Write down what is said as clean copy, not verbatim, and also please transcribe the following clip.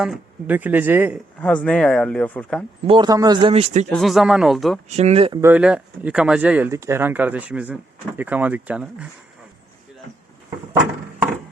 Döküleceği hazneyi ayarlıyor Furkan. Bu ortamı özlemiştik. Uzun zaman oldu. Şimdi böyle yıkamacıya geldik. Erhan kardeşimizin yıkama dükkanı.